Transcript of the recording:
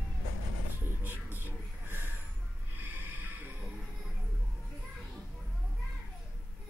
Птички.